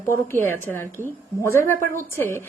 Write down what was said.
পরকীয়ায় আছেন আর কি। মজার ব্যাপার হচ্ছে,